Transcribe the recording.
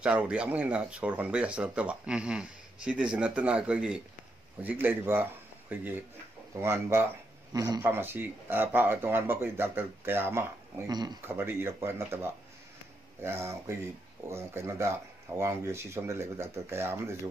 ꯆꯥꯔꯨꯕꯗꯤ ꯑꯃꯨꯛ ꯍꯦꯟꯅ ꯁꯣꯔ ꯍꯣꯟꯕ ꯌꯥꯁꯤꯜꯂꯛꯇꯕ꯫ ꯁꯤꯗꯁꯨ ꯅꯠꯇꯅ ꯑꯩꯈꯣꯏꯒꯤ ꯍꯧꯖꯤꯛ ꯂꯩꯔꯤꯕ ꯑꯩꯈꯣꯏꯒꯤ ꯇꯣꯉꯥꯟꯕ ꯐꯥꯔꯃꯥꯁꯤ, ꯇꯣꯉꯥꯟꯕ ꯑꯩꯈꯣꯏ ꯗꯥꯛꯇꯔ ꯀꯌꯥ ꯑꯃ ꯃꯣꯏ ꯈꯕꯔꯗ ꯏꯔꯛꯄ ꯅꯠꯇꯕ, ꯑꯩꯈꯣꯏꯒꯤ ꯀꯩꯅꯣꯗ ꯑꯋꯥꯡ BOC ꯁꯣꯝꯗ ꯂꯩꯕ ꯗꯥꯛꯇꯔ ꯀꯌꯥ ꯑꯃꯗꯁꯨ꯫